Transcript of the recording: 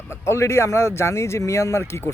Already আমরা জানি যে মিয়ানমার কি করছে।